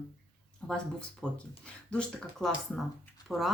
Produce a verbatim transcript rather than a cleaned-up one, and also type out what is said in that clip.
у вас був спокій. Дуже така класна порада.